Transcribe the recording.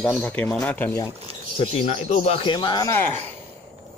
Bagaimana dan yang betina itu bagaimana.